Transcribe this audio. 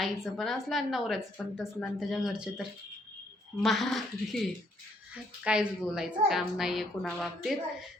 आईचं पण असलं आणि नवऱ्याचं पण तसलं आणि त्याच्या घरचे तर महा काहीच बोलायचं काम नाही आहे कुणा बाबतीत.